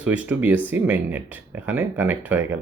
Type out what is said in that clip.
Switch to BSc mainnet, এখানে connect হয়ে গেল।